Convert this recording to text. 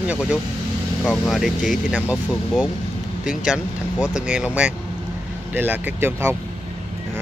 Nha cô chú. Còn địa chỉ thì nằm ở phường 4, Tiến Chánh, thành phố Tân An, Long An. Đây là các chôm thông.